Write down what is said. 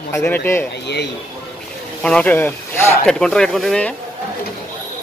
అదేనంటే మనం కట్టుకుంటారు కట్టుకుంటేనే.